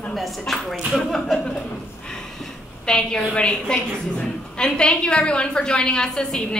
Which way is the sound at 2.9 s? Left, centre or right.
Centre.